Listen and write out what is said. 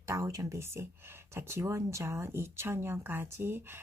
2000 BC. 자, 기원전 2000년까지.